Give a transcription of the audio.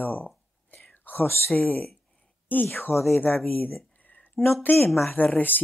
José, hijo de David, no temas de recibir.